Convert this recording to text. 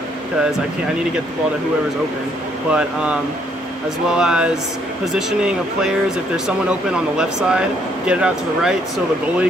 because I need to get the ball to whoever's open. But as well as positioning of players, if there's someone open on the left side, get it out to the right so the goalie